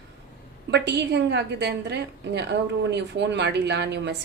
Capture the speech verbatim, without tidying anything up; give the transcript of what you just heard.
But ಈಗ ಹೆಂಗಾಗಿದೆ ಅಂದರೆ, ಅವರು ನೀವು ಫೋನ್ ಮಾಡಿಲ್ಲ, ನೀವು ಮೆಸೇಜ್.